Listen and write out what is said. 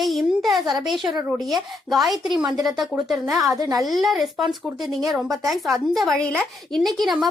இந்த சரபேஸ்வரருடைய காயத்ரி மந்திரத்தை கொடுத்திருந்தேன். அது நல்ல ரெஸ்பான்ஸ் கொடுத்திருந்தீங்க, ரொம்ப thanks. அந்த வழியில இன்னைக்கு நம்ம